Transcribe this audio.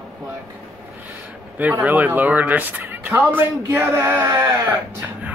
Quick. They really lowered their standards. Come and get it!